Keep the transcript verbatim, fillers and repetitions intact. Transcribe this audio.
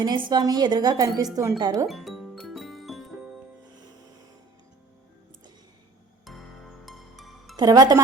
ఆంజనేయ స్వామి ఎదురుగా కనిపిస్తూ ఉంటారు. తర్వాత.